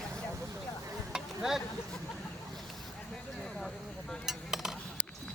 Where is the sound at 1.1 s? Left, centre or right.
Centre.